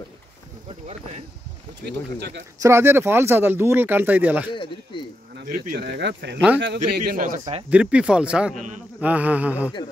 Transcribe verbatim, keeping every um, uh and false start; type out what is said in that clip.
Sir, ಅದೇ falls ಅದಲ್ಲಿ ದೂರಲ್ಲಿ ಕಾಣ್ತಾ ಇದೆಯಲ್ಲ, ಹಾಂ, ದಿರ್ಪಿ ಫಾಲ್ಸಾ? ಹಾಂ ಹಾಂ ಹಾಂ ಹಾಂ.